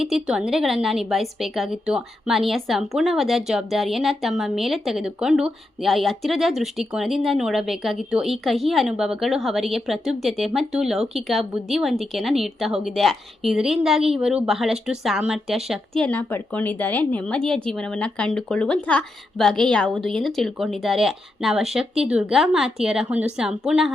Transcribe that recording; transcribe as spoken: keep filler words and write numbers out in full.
ರೀತಿ ತೊಂದರೆಗಳನ್ನು ನಿಭಾಯಿಸಬೇಕಾಗಿತ್ತು. ಮನೆಯ ಸಂಪೂರ್ಣವಾದ ಜವಾಬ್ದಾರಿಯನ್ನು ತಮ್ಮ ಮೇಲೆ ತೆಗೆದುಕೊಂಡು ಹತ್ತಿರದ ದೃಷ್ಟಿಕೋನದಿಂದ ನೋಡಬೇಕಾಗಿತ್ತು. ಈ ಕಹಿ ಅನುಭವಗಳು ಅವರಿಗೆ ಪ್ರಬುದ್ಧತೆ ಮತ್ತು ಲೌಕಿಕ ಬುದ್ಧಿವಂತಿಕೆಯನ್ನು ನೀಡ್ತಾ ಹೋಗಿದೆ. ಇದರಿಂದಾಗಿ ಇವರು ಬಹಳಷ್ಟು ಸಾಮರ್ಥ್ಯ, ಶಕ್ತಿಯನ್ನು ಪಡ್ಕೊಂಡಿದ್ದಾರೆ. ನೆಮ್ಮದಿಯ ಜೀವನವನ್ನು ಕಂಡುಕೊಳ್ಳುವಂತಹ ಬಗೆ ಯಾವುದು ಎಂದು ತಿಳ್ಕೊಂಡಿದ್ದಾರೆ. ನವಶಕ್ತಿ ದುರ್ಗಾ ಮಾತೆಯರ ಒಂದು ಸಂಪೂರ್ಣ.